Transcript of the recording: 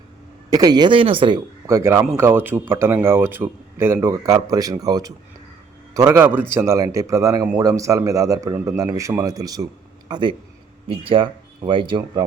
ఇక ఏదైనా సరే ఒక గ్రామం కావచ్చు, పట్టణం కావచ్చు, లేదంటే ఒక కార్పొరేషన్ కావచ్చు, త్వరగా అభివృద్ధి చెందాలంటే ప్రధానంగా మూడు అంశాల మీద ఆధారపడి ఉంటుందన్న విషయం మనకు తెలుసు. అదే విద్య, వైద్యం, రవాణా.